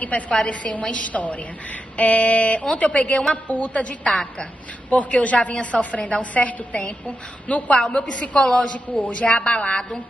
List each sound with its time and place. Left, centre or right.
0.0 s a woman's voice: left
7.7 s a woman's voice: left